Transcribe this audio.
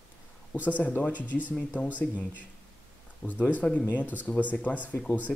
O sacerdote disse-me então o seguinte: os dois fragmentos que você classificou.